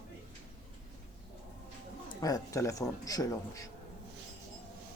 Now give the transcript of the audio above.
Evet, telefon şöyle olmuş.